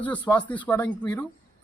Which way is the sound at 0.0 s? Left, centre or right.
Centre.